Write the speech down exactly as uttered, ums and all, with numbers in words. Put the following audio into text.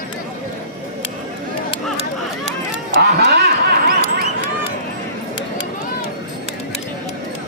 ఆహా.